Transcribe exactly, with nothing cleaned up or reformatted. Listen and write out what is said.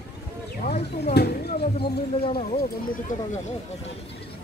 भाई तो ना नहीं, वैसे मम्मी ले जाना हो, मम्मी दिक्कत आ जाना।